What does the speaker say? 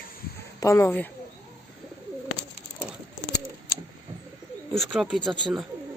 Panowie. O. Już kropić zaczyna.